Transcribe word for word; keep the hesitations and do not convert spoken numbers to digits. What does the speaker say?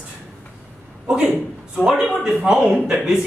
Okay, so whatever they found that basically.